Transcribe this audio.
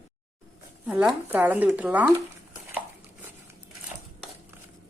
நல்லா கலந்து விட்டுடலாம்.